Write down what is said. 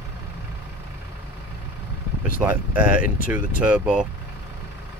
It's like into the turbo.